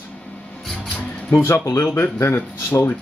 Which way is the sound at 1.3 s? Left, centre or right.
Left.